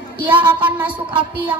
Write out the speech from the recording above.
Ia akan masuk api yang